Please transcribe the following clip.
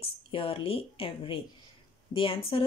Yearly, every. The answer